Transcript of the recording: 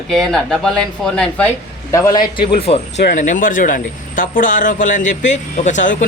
KNR 9949588444. చూడండి number చూడండి. తప్పుడు ఆరోపణలు అని చెప్పి ఒక చదువుకున్న.